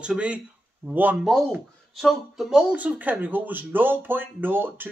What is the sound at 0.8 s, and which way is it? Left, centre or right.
Speech, right.